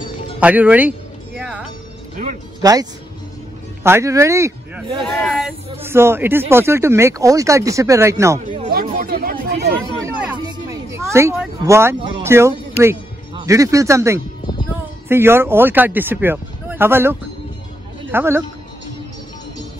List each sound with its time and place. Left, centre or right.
0.4 s speech: centre
2.6 s speech: centre
5.0 s speech: centre
8.5 s a sound: right
10.0 s a sound: centre
12.8 s speech: centre